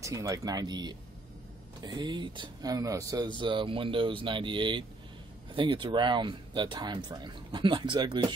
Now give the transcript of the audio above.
Like 98. I don't know. It says Windows 98. I think it's around that time frame. I'm not exactly